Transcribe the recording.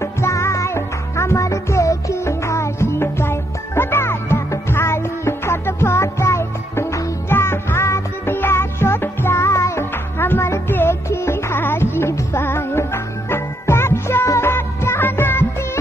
তাই আমার দেখি হাসি পায়। ও দাদা খালি ছটফটায়, বুড়িটা হাত দিয়া সত্তায়, আমার দেখি হাসি পায়। 101টা নাতি।